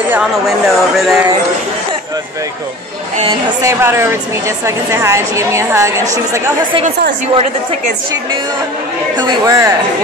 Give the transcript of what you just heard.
On the window over there. That's very cool. And Jose brought her over to me just so I could say hi, and she gave me a hug, and she was like, oh, Jose Gonzalez, you ordered the tickets. She knew who we were.